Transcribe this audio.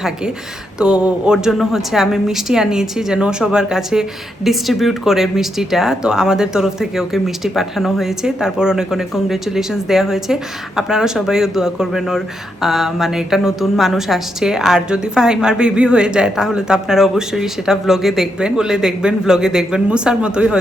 থাকে। তো ওর জন্য হচ্ছে আমি মিষ্টি আনিয়েছি যেন সবার কাছে ডিস্ট্রিবিউট করে মিষ্টিটা। তো আমাদের তরফ থেকে ওকে মিষ্টি পাঠানো হয়েছে। তারপর অনেক অনেক কংগ্রেচুলেশনস দেওয়া হয়েছে। আপনারা সবাইও দোয়া করবেন ওর মানে একটা নতুন মানুষ আসছে। আর যদি ফাহিমার বেবি হয়ে যায় তাহলে তো আপনারা অবশ্যই সেটা ভ্লগে দেখবেন, বলে দেখবেন, ভ্লগে দেখবেন, মুসার মতোই।